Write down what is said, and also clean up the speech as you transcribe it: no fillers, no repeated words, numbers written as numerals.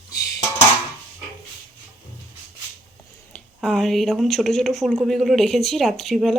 আর এইরকম ছোটো ছোটো ফুলকপিগুলো রেখেছি রাত্রিবেলা।